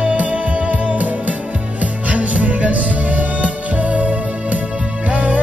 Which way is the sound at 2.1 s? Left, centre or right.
Right.